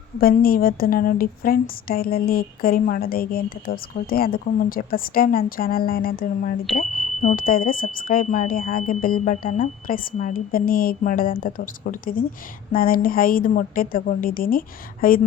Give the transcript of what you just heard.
ಬನ್ನಿ, ಇವತ್ತು ನಾನು ಡಿಫ್ರೆಂಟ್ ಸ್ಟೈಲಲ್ಲಿ ಎಗ್ ಕರಿ ಮಾಡೋದು ಹೇಗೆ ಅಂತ ತೋರಿಸ್ಕೊಡ್ತೀನಿ. ಅದಕ್ಕೂ ಮುಂಚೆ ಫಸ್ಟ್ ಟೈಮ್ ನನ್ನ ಚಾನಲ್ನ ಏನಾದರೂ ಮಾಡಿದರೆ, ನೋಡ್ತಾ ಇದ್ದರೆ ಸಬ್ಸ್ಕ್ರೈಬ್ ಮಾಡಿ, ಹಾಗೆ ಬೆಲ್ ಬಟನ್ನ ಪ್ರೆಸ್ ಮಾಡಿ. ಬನ್ನಿ, ಹೇಗೆ ಮಾಡೋದಂತ ತೋರಿಸ್ಕೊಡ್ತಿದ್ದೀನಿ. ನಾನಲ್ಲಿ 5 ಮೊಟ್ಟೆ ತೊಗೊಂಡಿದ್ದೀನಿ. 5.